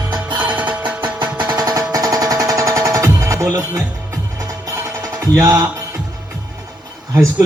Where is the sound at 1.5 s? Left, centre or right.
Right.